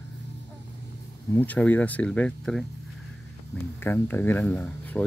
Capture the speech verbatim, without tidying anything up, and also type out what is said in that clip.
Mucha vida silvestre. Me encanta vivir en la Florida.